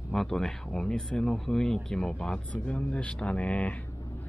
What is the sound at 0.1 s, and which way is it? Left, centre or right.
Speech, centre.